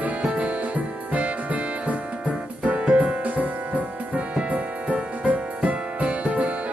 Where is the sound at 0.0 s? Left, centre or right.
Right.